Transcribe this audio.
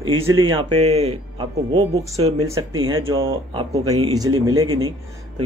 Easily यहाँ पे आपको वो बुक्स मिल सकती हैं जो आपको कहीं ईजिली मिलेगी नहीं। तो।